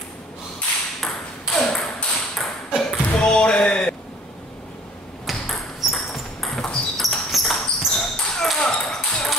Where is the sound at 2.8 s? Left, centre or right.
Centre.